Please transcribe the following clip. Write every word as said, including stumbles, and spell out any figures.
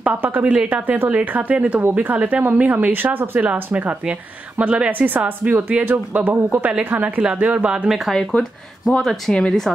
पापा कभी लेट आते हैं तो लेट खाते हैं, नहीं तो वो भी खा लेते हैं। मम्मी हमेशा सबसे लास्ट में खाती हैं। मतलब ऐसी सास भी होती है जो बहू को पहले खाना खिला दे और बाद में खाए खुद। बहुत अच्छी है मेरी सास।